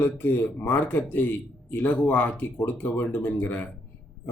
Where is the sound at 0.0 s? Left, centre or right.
Left.